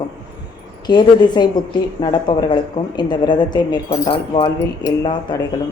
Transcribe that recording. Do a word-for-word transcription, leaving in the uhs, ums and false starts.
கேது திசை புத்தி நடப்பவர்களுக்கும் இந்த விரதத்தை மேற்கொண்டால் வாழ்வில் எல்லா தடைகளும்.